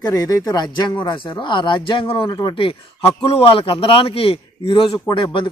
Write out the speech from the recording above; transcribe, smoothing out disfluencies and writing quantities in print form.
ఏదైతే రాజ్యాంగం రాశారో ఆ రాజ్యాంగంలో ఉన్నటువంటి హక్కులు వాళ్ళకి అందడానికి ఈరోజు కూడా ఇబ్బంది.